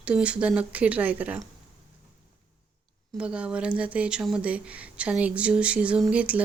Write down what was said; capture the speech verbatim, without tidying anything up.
तुम्हीसुद्धा नक्की ट्राय करा. बघा, वरण जाते याच्यामध्ये छान एकजीव शिजवून घेतलं.